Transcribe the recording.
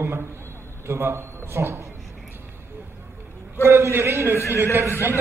Thomas Sanjou. Cola Duléry, le fils de Kamzin,